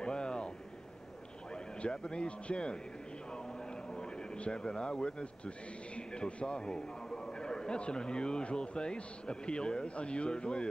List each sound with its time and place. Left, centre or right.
0.0 s a sound: left
1.8 s a man's voice: left
4.5 s a man's voice: left